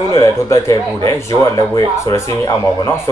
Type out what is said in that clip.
နဲ့လည်းထိုးသတ်ခဲ့ဖူးတယ်ရိုးရလက်ဝှေ့ဆိုတဲ့ series အောက်မှာပေါ့နော်။